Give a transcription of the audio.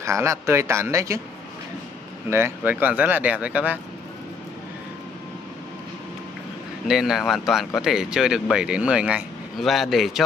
Khá là tươi tắn đấy chứ. Đấy, vẫn còn rất là đẹp đấy các bác. Nên là hoàn toàn có thể chơi được 7 đến 10 ngày. Và để cho